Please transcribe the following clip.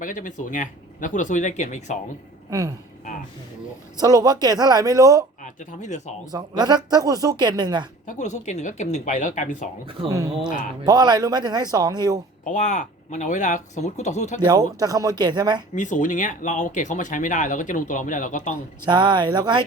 ไปก็จะเป็นศูนย์ไง แล้วคู่ต่อสู้จะได้เกรดมาอีกสอง อืม สรุปว่าเกรดเท่าไหร่ไม่รู้ อาจจะทำให้เหลือสอง สองแล้วถ้าคุณสู้เกรดหนึ่งอะ ถ้าคู่ต่อสู้เกรดหนึ่งก็เก็บหนึ่งไปแล้วกลายเป็นสอง อืม เพราะอะไรรู้ไหมถึงให้สองฮิว เพราะว่ามันเอาเวลาสมมติคู่ต่อสู้ถ้า เดี๋ยวจะขโมยเกรดใช่ไหม มีศูนย์อย่างเงี้ยเราเอาเกรดเข้ามาใช้ไม่ได้เราก็จะลงตัวเราไม่ได้เราก็ต้อง ใช่แล้วก็ให้